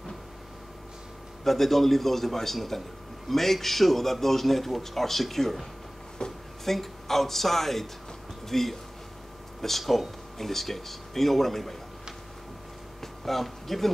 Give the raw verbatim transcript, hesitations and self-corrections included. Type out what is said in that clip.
that they don't leave those devices unattended. Make sure that those networks are secure. Think outside the, the scope in this case. And you know what I mean by that. Um, give them